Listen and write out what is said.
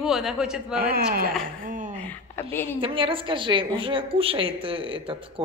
Она хочет молочка. А беленький. Ты мне расскажи, уже кушает этот кот?